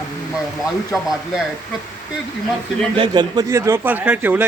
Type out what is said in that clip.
वाळूच्या बादल्या आहेत प्रत्येक इमारतीमध्ये. नाही, गणपतीच्या जवळपास काय ठेवलं?